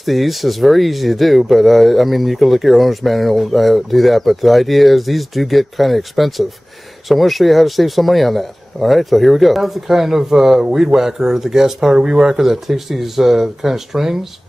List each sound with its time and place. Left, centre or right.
0.0 s speech: centre